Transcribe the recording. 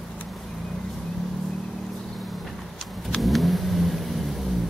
(no speech)